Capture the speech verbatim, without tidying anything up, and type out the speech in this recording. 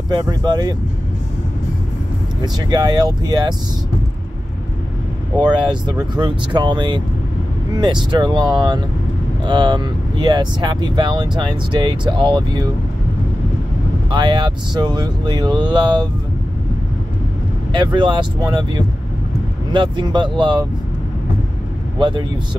Everybody? It's your guy L P S, or as the recruits call me, Mister Lawn. Um, yes, happy Valentine's Day to all of you. I absolutely love every last one of you. Nothing but love. Whether you